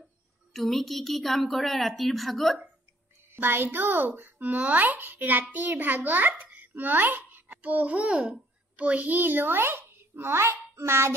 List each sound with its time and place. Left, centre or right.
0.5 s a woman's voice: centre
3.3 s a child's voice: right